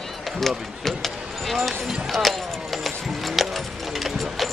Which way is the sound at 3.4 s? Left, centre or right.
Centre.